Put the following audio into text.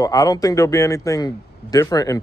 I don't think there'll be anything different in